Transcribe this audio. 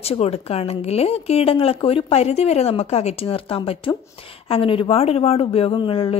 കൊടുക്കുകയാണെങ്കിൽ കീടങ്ങളൊക്കെ ഒരു പരിധി വരെ നമുക്ക് അകറ്റി നിർത്താൻ പറ്റും. അങ്ങനെ ഒരുപാട് ഒരുപാട് ഉപയോഗങ്ങളുള്ള.